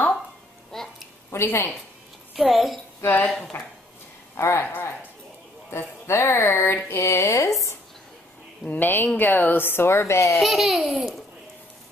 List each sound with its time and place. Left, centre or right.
0.7 s a sound: centre
1.3 s a woman's voice: left
2.3 s a woman's voice: centre
3.0 s speech: left
3.3 s a woman's voice: centre
4.4 s a woman's voice: left
5.7 s speech: left
8.6 s a child's voice: left
10.4 s a woman's voice: centre